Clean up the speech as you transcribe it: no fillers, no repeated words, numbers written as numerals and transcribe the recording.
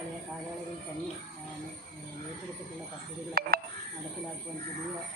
കാലയളവിൽ തന്നെ ഏറ്റെടുത്തിട്ടുള്ള പദ്ധതികളെല്ലാം നടപ്പിലാക്കുവാൻ പുതിയ.